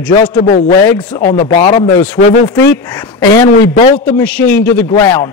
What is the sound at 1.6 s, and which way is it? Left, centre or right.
Speech, left.